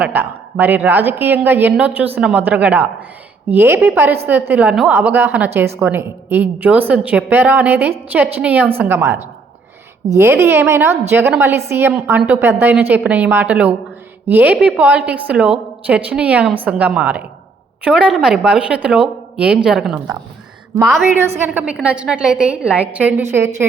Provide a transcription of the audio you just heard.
మరి రాజకీయంగా ఎన్నో చూసిన ముద్రగడ ఏపీ పరిస్థితులను అవగాహన చేసుకొని ఈ జోస్యం చెప్పారా అనేది చర్చనీయాంశంగా మారి. ఏది ఏమైనా జగన్ మళ్ళీ సీఎం అంటూ పెద్ద చెప్పిన ఈ మాటలు ఏపీ పాలిటిక్స్లో చర్చనీయాంశంగా మారాయి. చూడాలి మరి భవిష్యత్తులో ఏం జరగనుందా. మా వీడియోస్ కనుక మీకు నచ్చినట్లయితే లైక్ చేయండి, షేర్ చేయండి.